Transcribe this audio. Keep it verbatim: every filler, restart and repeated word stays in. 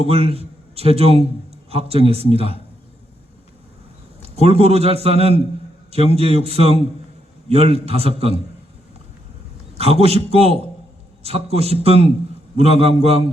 을 최종 확정했습니다. 골고루 잘 사는 경제 육성 열다섯 건, 가고 싶고 찾고 싶은 문화관광.